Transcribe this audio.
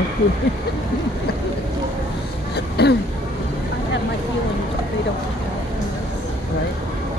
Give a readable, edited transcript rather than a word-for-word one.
I have my feelings, but they don't count in this. Right?